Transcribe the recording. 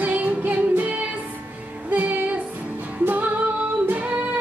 Blink and miss this moment.